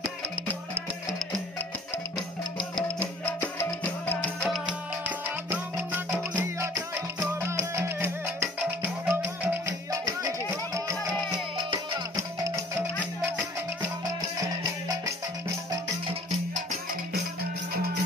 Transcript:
ଯମୁନା କୁଲିଆ କାହିଁ ଗଲା ରେ, କଦମ ମୂଲିଆ କାହିଁ ଗଲା?